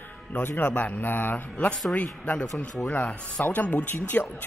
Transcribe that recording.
Đó chính là bản Luxury đang được phân phối là 649 triệu.